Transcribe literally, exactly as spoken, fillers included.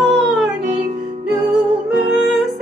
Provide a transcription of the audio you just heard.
Morning, new mercies.